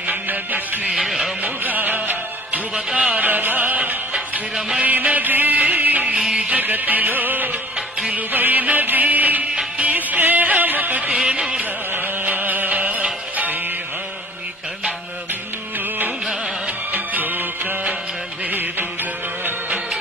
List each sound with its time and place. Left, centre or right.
0.0 s music: right
1.0 s a sound: centre
1.4 s music: right
2.7 s music: centre
3.2 s music: right
4.6 s music: centre
4.8 s music: right
11.1 s music: right
11.9 s music: right
16.9 s music: right